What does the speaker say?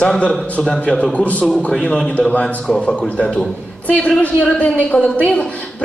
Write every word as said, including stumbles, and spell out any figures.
Олександр, студент п'ятого курсу Україно-Нідерландського факультету. Цей дружній родинний колектив.